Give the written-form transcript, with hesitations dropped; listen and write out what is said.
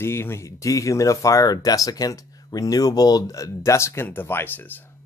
Dehumidifier or desiccant, renewable desiccant devices.